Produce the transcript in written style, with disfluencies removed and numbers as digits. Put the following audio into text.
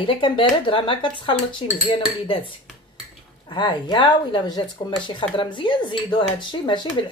الا كان بارد راه ما كتخلطش مزيان وليداتي. ها هي، ولا جاتكم ماشي خضرة مزيان زيدوا هادشي ماشي.